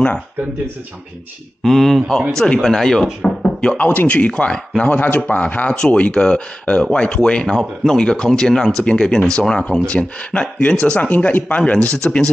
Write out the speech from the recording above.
纳，跟电视墙平齐。嗯，好，这里本来有凹进去一块，然后他就把它做一个外推，然后弄一个空间，让这边可以变成收纳空间。那原则上应该一般人是这边是。